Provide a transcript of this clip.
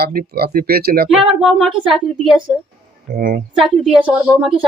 আপনি পেয়েছেন? হ্যাঁ, আমার বৌমাকে চাকরি দিয়েছে। চাকরি দিয়েছে আমার বৌমাকে।